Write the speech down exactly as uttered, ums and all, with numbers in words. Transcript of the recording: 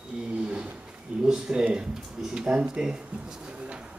Y ilustre visitante.